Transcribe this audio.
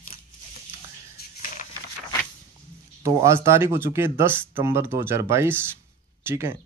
तो आज तारीख हो चुकी है 10 सितंबर 2022, ठीक है।